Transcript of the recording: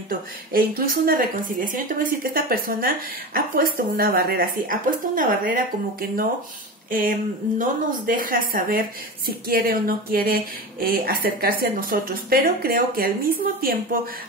E incluso una reconciliación. Yo te voy a decir que esta persona ha puesto una barrera, sí, ha puesto una barrera como que no nos deja saber si quiere o no quiere acercarse a nosotros, pero creo que al mismo tiempo